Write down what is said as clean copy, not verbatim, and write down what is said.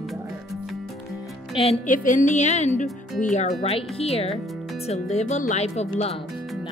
The earth. And if in the end we are right here to live a life of love,